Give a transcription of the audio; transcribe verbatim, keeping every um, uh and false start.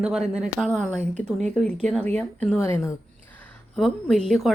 എന്ന് പറയുന്നതിനേക്കാളുമാണല്ലോ എനിക്ക് തുണിയൊക്കെ വിരിക്കാൻ അറിയാം എന്ന് പറയുന്നത്. അപ്പം വലിയ.